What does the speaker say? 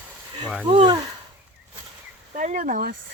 완전. 우와, 딸려 나왔어.